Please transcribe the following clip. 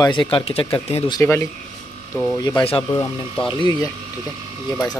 भाई से करके चेक करते हैं दूसरी वाली। तो ये भाई साहब हमने उतार ली हुई है, ठीक है। ये भाई साहब।